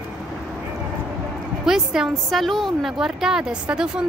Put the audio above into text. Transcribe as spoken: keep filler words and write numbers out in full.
Questo è un saloon, guardate, è stato fondato.